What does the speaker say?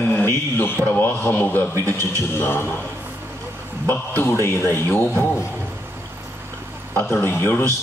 నీళ్లు ప్రవాహముగా విడుచుచున్నాను. భక్తుడైన యోబు అతడు.